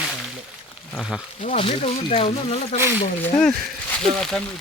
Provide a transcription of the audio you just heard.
ஆஹா. நல்லா தரணும்.